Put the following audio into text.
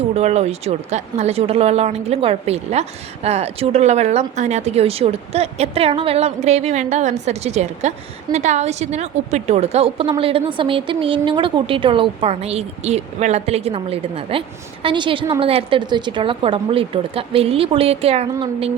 ചൂടുവെള്ളം ഒഴിച്ചു കൊടുക്കുക. നല്ല ചൂടുള്ള വെള്ളമാണെങ്കിലും കുഴപ്പമില്ല. ചൂടുള്ള വെള്ളം അതിനകത്തേക്ക് ഒഴിച്ചു കൊടുത്ത് എത്രയാണോ വെള്ളം ഗ്രേവി വേണ്ടത് അതനുസരിച്ച് ചേർക്കുക. എന്നിട്ട് ആവശ്യത്തിന് ഉപ്പിട്ട് കൊടുക്കുക. ഉപ്പ് നമ്മളിടുന്ന സമയത്ത് മീനിനും കൂടെ കൂട്ടിയിട്ടുള്ള ഉപ്പാണ് ഈ വെള്ളത്തിലേക്ക് നമ്മളിടുന്നത്. അതിനുശേഷം നമ്മൾ നേരത്തെ എടുത്ത് വെച്ചിട്ടുള്ള കുടംപുളി ഇട്ട് കൊടുക്കുക. വലിയ പുളിയൊക്കെ ആണെന്നുണ്ടെങ്കിൽ.